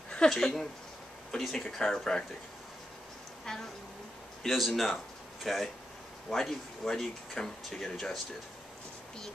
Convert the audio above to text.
Jaden, what do you think of chiropractic? I don't know. He doesn't know. Okay. Why do you come to get adjusted?